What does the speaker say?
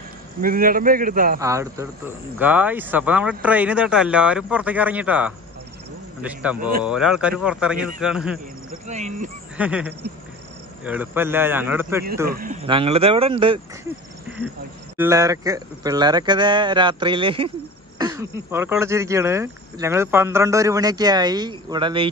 മിഥുനേട്ടൻ bag എടുത്താ? ആ, എടുത്തെടുത്തു. Guys, അപ്പൊ നമ്മുടെ ട്രെയിൻ ഇതേട്ടാ, എല്ലാരും പുറത്തേക്ക് ഇറങ്ങിട്ടാ. ഇഷ്ടം പോലെ ആൾക്കാർ പുറത്തിറങ്ങി നിൽക്കാണ്. എളുപ്പല്ല, ഞങ്ങളിവിടെ പെട്ടു. ഞങ്ങളിത് എവിടെ ഉണ്ട്. പിള്ളേരൊക്കെ ദേ രാത്രിയില് ഉറക്കമുളച്ചിരിക്കാണ്. ഞങ്ങൾ 12 1 മണിയൊക്കെ ആയി ഇവിടെ.